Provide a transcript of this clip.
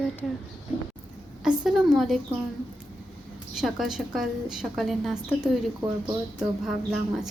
আসসালামু আলাইকুম। সকাল সকাল সকালে নাস্তা তৈরি করব, তো ভাবলাম।